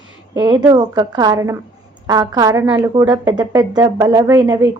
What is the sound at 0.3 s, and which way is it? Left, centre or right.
A woman's voice, centre.